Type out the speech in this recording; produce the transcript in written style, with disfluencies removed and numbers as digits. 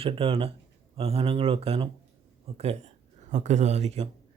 ഷെഡാണ്. വാഹനങ്ങൾ വെക്കാനും ഒക്കെ സാധിക്കും.